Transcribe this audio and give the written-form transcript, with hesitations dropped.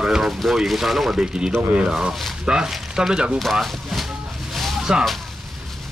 个吼，无闲啥拢会袂记哩，拢会啦吼。来，啥物食牛排？啥？